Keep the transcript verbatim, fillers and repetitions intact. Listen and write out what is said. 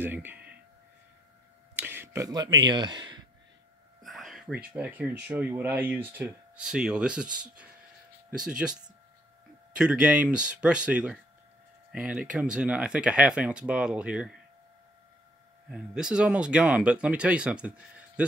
But let me uh, reach back here and show you what I use to seal. This is this is just Tudor Games brush sealer, and it comes in, I think, a half ounce bottle here. And this is almost gone, but let me tell you something. This